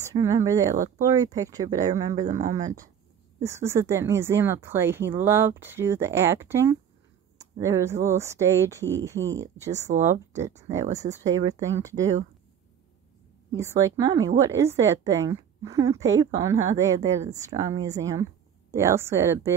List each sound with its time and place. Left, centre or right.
0.0 s a woman's voice: centre
9.8 s speech: right
11.2 s a woman's voice: centre
13.6 s a woman's voice: centre